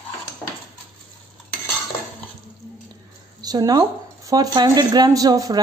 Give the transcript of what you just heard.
So now for 500 grams of